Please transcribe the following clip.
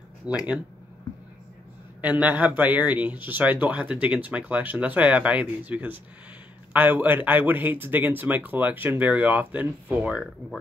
Layton. And that have variety, just so I don't have to dig into my collection. That's why I buy these, because I would hate to dig into my collection very often for work.